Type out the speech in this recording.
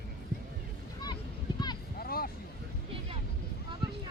Хорош.